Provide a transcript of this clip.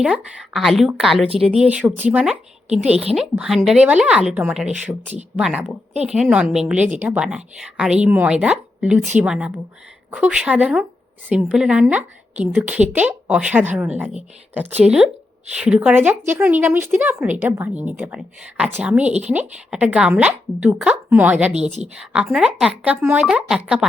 আলু কালো জিরে দিয়ে সবজি বানায়, কিন্তু এখানে ভান্ডারেওয়ালা আলু টমাটারের সবজি বানাবো। এখানে নন বেঙ্গলি যেটা বানায়। আর এই ময়দার লুচি বানাবো। খুব সাধারণ সিম্পল রান্না, কিন্তু খেতে অসাধারণ লাগে। তা চলুন শুরু করা যাক। যে কোনো নিরামিষ দিনে আপনারা এটা বানিয়ে নিতে পারেন। আচ্ছা, আমি এখানে একটা গামলায় 2 কাপ ময়দা দিয়েছি। আপনারা 1 কাপ ময়দা 1 কাপ।